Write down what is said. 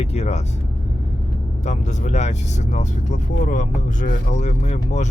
Третій раз. Там дозволяючий сигнал світлофору, але ми можемо.